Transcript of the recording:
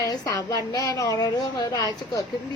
ใน 3 วันแน่นอนและเรื่องร้ายๆจะเกิดขึ้น